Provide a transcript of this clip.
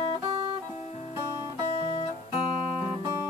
(no speech)